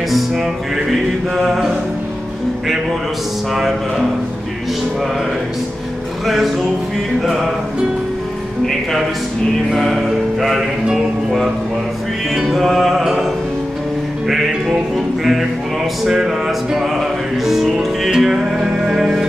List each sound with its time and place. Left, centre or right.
0.1 s music: centre
6.2 s music: centre
9.8 s music: centre
12.4 s music: centre
14.2 s music: centre